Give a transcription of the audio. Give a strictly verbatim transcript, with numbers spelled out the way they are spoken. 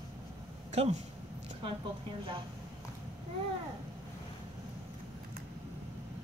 Come. She wants both hands out.